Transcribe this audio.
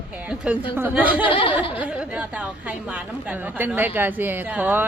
แผง ครึ่งชั่วโมง เดี๋ยวถ้าเอาไข่หมานำกันเนาะค่ะ จังไดก็สิขอ